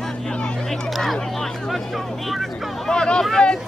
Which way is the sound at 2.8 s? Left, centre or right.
Centre.